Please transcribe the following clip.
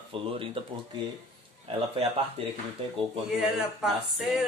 Florinda, porque ela foi a parteira que me pegou quando E era eu nasci. Parteira.